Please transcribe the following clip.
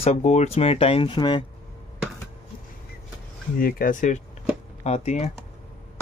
सब गोल्ड्स में, टाइम्स में ये कैसे आती हैं।